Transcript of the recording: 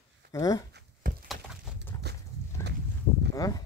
Huh? Huh?